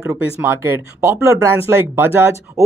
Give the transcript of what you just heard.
Rupees market. Popular brands like Bajaj,